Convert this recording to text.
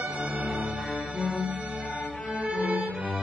(no speech)